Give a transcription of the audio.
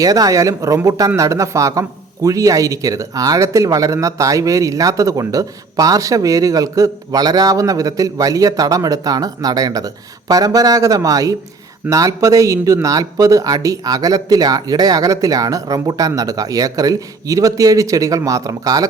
ഏതായാലും റംബുട്ടാൻ നടുന്ന ഭാഗം കുഴിയായിരിക്കരുത്. ആഴത്തിൽ വളരുന്ന തായ്വേരില്ലാത്തത് കൊണ്ട് പാർശ്വവേരുകൾക്ക് വളരാവുന്ന വിധത്തിൽ വലിയ തടമെടുത്താണ് നടേണ്ടത്. പരമ്പരാഗതമായി 40 × 40 അടി ഇടയകലത്തിലാണ് റംബുട്ടാൻ നടുക. ഏക്കറിൽ 27 ചെടികൾ മാത്രം.